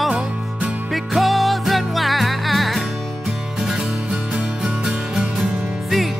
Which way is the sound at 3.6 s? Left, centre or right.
Centre.